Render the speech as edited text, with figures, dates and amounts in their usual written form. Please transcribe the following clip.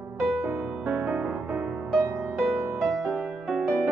(no speech)